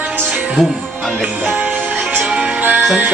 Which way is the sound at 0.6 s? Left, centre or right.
Centre.